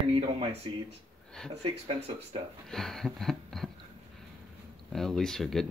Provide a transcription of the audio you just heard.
And eat all my seeds. That's the expensive stuff. Well, at least they're getting.